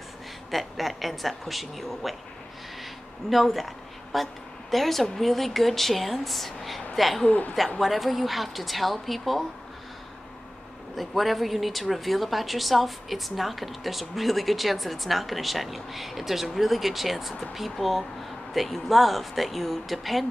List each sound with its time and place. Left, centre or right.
0.5 s a woman's voice: centre
7.2 s speech: left
7.8 s a woman's voice: centre
11.0 s a woman's voice: centre